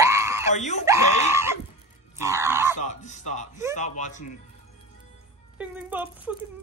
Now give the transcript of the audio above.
Are you okay? Dude, stop. Just stop. Just stop watching. Ding Ding Bob fucking.